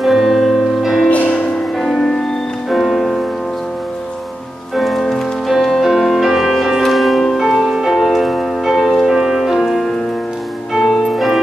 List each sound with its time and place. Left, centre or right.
0.0 s music: centre
1.0 s music: left
2.0 s music: centre
4.7 s music: centre